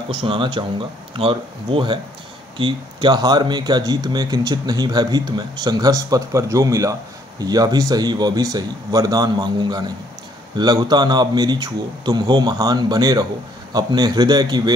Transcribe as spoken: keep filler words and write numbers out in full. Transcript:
आपको सुनाना चाहूँगा और वो है कि क्या हार में क्या जीत में, किंचित नहीं भयभीत में, संघर्ष पथ पर जो मिला यह भी सही वह भी सही, वरदान मांगूंगा नहीं। लघुता ना अब मेरी छुओ, तुम हो महान बने रहो, अपने हृदय की।